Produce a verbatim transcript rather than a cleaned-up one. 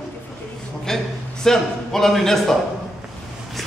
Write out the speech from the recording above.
Okej? Sen, kolla nu nästa.